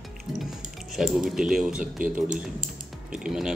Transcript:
शायद वो भी डिले हो सकती है थोड़ी सी, क्योंकि मैंने।